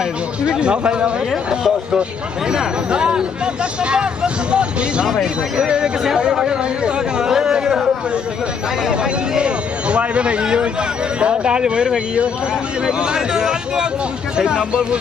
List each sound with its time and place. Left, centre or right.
0.0 s speech: right
1.5 s speech: centre
5.0 s speech: centre
5.5 s speech: right
8.9 s speech: right